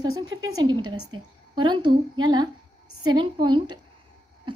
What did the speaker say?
15 centimetre असते, परंतु याला 7.